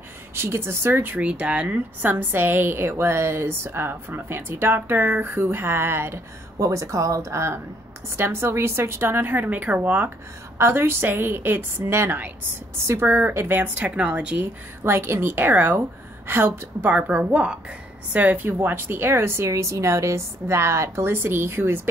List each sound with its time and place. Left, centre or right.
0.3 s a woman's voice: right
1.2 s a woman's voice: centre; by 6.2 s right
6.6 s a woman's voice: right
10.6 s a woman's voice: right
13.8 s a woman's voice: centre
14.8 s a woman's voice: right